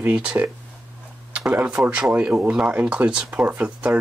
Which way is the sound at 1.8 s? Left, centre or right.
Centre.